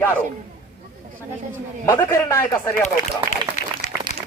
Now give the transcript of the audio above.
ಯಾರು? ಮದಕರಿ ನಾಯಕ ಸರಿಯಾದ ಉತ್ತರ.